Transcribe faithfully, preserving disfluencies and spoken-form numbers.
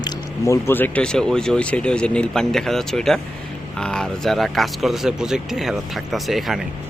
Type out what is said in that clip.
মূল প্রজেক্ট হয়েছে ওই যে ওই সাইডে, ওই যে নীল পানি দেখা যাচ্ছে ওইটা। আর যারা কাজ করতেছে প্রজেক্টে, এরা থাকতেছে এখানে।